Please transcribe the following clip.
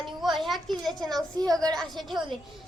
व ह्या किल्ल्याचे नाव सिंहगड असे ठेवले.